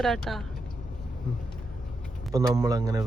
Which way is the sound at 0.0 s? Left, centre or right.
Centre.